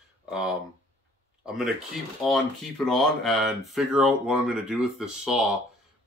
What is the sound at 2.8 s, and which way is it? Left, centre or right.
Speech, centre.